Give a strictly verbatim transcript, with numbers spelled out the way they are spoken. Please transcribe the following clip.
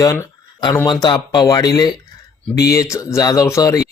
Hanumant Appa Wadile, B H Jadhav sir.